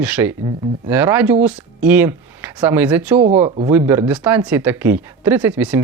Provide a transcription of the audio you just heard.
Більший радіус, і саме із-за цього вибір дистанції такий: 30,